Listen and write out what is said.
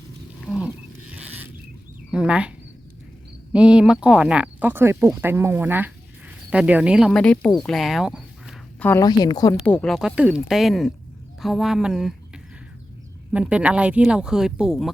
เห็นไหม นี่เมื่อก่อนน่ะ ก็เคยปลูกแตงโมนะ แต่เดี๋ยวนี้เราไม่ได้ปลูกแล้ว พอเราเห็นคนปลูกเราก็ตื่นเต้น เพราะว่ามันเป็นอะไรที่เราเคยปลูกมา